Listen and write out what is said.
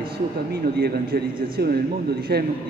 Il suo cammino di evangelizzazione nel mondo, diciamo,